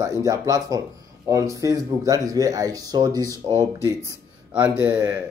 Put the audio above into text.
In their platform on Facebook, that is where I saw this update. And